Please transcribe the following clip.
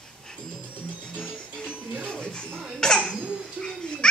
Now it's time to move to the music.